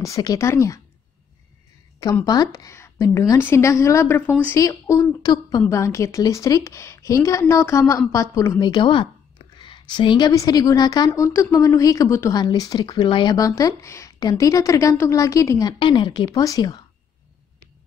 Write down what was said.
Sekitarnya. Keempat, Bendungan Sindangheula berfungsi untuk pembangkit listrik hingga 0,40 MW, sehingga bisa digunakan untuk memenuhi kebutuhan listrik wilayah Banten dan tidak tergantung lagi dengan energi fosil.